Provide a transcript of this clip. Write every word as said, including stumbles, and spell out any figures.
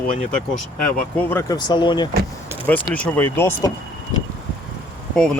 Також Ева коврики в салоні, безключовий доступ, повне.